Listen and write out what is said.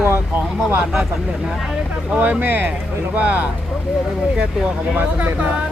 ของเมื่อวานได้สำเร็จนะเพราะว่าแม่ถือว่า ผมแก้ตัวของเมื่อวานสำเร็จนะ